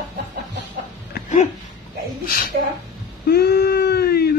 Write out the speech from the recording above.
Kainis ka. Ay,